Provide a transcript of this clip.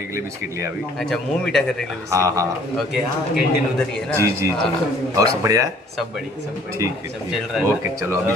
के लिए बिस्किट लिया अभी। अच्छा, मुंह मीठा करने के लिए बिस्किट। हाँ। ओके, हाँ, कैंटीन उधर ही है ना? जी। और सब बढ़िया है? सब बढ़िया, सब बढ़िया। ठीक है, सब चल रहा है। ओके, चलो अभी।